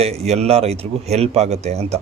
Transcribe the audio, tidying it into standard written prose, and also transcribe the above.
ಎಲ್ಲ ರೈತರಿಗೂ ಹೆಲ್ಪ್ ಆಗುತ್ತೆ ಅಂತ.